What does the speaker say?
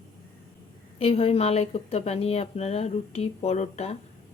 এইভাবে মালাই কোপ্তা বানিয়ে আপনারা রুটি, পরোটা।